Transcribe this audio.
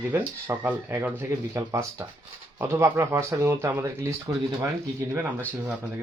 দিবেন সকাল 11টা থেকে বিকাল 5টা, অথবা আপনার হোয়াটসঅ্যাপের মধ্যে আমাদেরকে লিস্ট করে দিতে পারেন কী কী নেবেন, আমরা সেভাবে আপনাদেরকে।